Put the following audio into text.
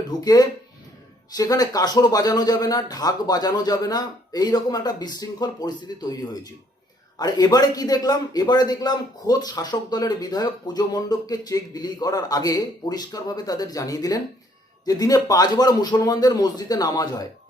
ঢুকে সেখানে কাসর বাজানো যাবে না, ঢাক বাজানো যাবে না, এইরকম একটা বিশৃঙ্খল পরিস্থিতি তৈরি হয়েছিল। আর এবারে কি দেখলাম? এবারে দেখলাম খোদ শাসক দলের বিধায়ক পুজো মণ্ডপকে চেক বিলি করার আগে পরিষ্কারভাবে তাদের জানিয়ে দিলেন যে দিনে 5 বার মুসলমানদের মসজিদে নামাজ হয়।